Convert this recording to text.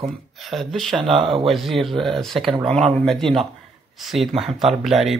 دشن وزير السكن والعمران والمدينة السيد محمد طالب بلعريبي.